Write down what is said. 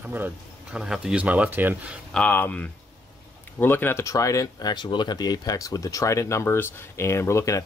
I'm going to kind of have to use my left hand. We're looking at the Trident. Actually, we're looking at the Apex with the Trident numbers, and we're looking at